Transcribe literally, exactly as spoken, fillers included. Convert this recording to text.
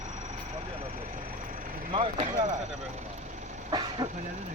မောက်ကြည့်ရလား။ တယ်ပဲဟိုမှာ။